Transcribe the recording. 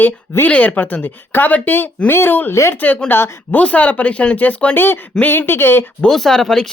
వీలు ఏర్పడుతుంది. కాబట్టి మీరు లేట్ చేయకుండా భూసార పరీక్షలను చేసుకోండి. మీ ఇంటికే భూసార పరీక్ష.